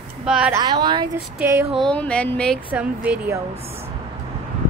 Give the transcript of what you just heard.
But I wanted to stay home and make some videos.